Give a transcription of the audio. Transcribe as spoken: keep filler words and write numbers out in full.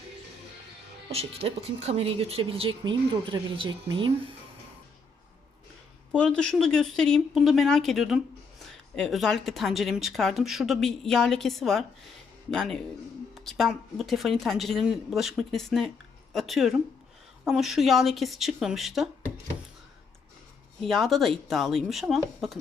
O şekilde bakayım, kamerayı götürebilecek miyim, durdurabilecek miyim? Bu arada şunu da göstereyim. Bunu da merak ediyordum. Ee, özellikle tenceremi çıkardım. Şurada bir yağ lekesi var. Yani ki ben bu Tefal'in tencerelerini bulaşık makinesine atıyorum. Ama şu yağ lekesi çıkmamıştı. Yağda da iddialıymış ama bakın.